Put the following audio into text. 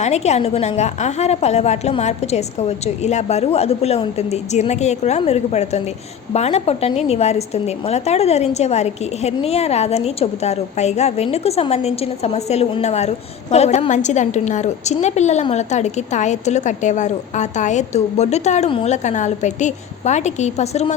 దానికి అనుగుణంగా ఆహారపు అలవాట్లో మార్పు చేసుకోవచ్చు. ఇలా బరువు అదుపులో ఉంటుంది. జీర్ణక్రియ కూడా మెరుగుపడుతుంది. బాణపొట్టని నివారిస్తుంది. మొలతాడు ధరించే వారికి హెర్నియా రాదని చెబుతారు. పైగా వెన్నుకు సంబంధించిన సమస్యలు ఉన్నవారు మొలవడం మంచిదంటున్నారు. చిన్నపిల్లల మొలతాడుకి తాయెత్తులు కట్టేవారు. ఆ తాయెత్తు బొడ్డుతాడు మూల కణాలు పెట్టి వాటికి పసురు.